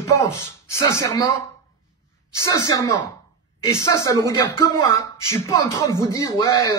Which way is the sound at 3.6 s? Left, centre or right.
Centre.